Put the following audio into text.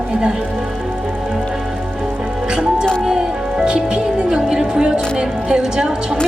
감정에 깊이 있는 연기를 보여주는 배우죠.